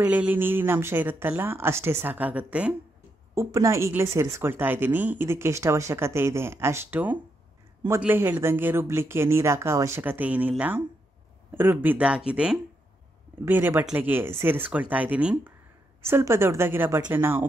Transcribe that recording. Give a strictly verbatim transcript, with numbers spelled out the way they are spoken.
ಬೇಳೆಯಲ್ಲಿ ನೀರಿನ ಅಂಶ ಇರುತ್ತಲ್ಲ, ಅಷ್ಟೇ ಸಾಕಾಗುತ್ತೆ. ಉಪ್ಪನ್ನ ಈಗಲೇ ಸೇರಿಸ್ಕೊಳ್ತಾ ಇದ್ದೀನಿ. ಇದಕ್ಕೆ ಎಷ್ಟು ಅವಶ್ಯಕತೆ ಇದೆ ಅಷ್ಟು. ಮೊದಲೇ ಹೇಳ್ದಂಗೆ ರುಬ್ಬಲಿಕ್ಕೆ ನೀರು ಹಾಕೋ ಅವಶ್ಯಕತೆ ಏನಿಲ್ಲ. ರುಬ್ಬಿದ್ದಾಗಿದೆ. ಬೇರೆ ಬಟ್ಲೆಗೆ ಸೇರಿಸ್ಕೊಳ್ತಾ ಇದ್ದೀನಿ. ಸ್ವಲ್ಪ ದೊಡ್ಡದಾಗಿರೋ ಬಟ್ಲೆನ.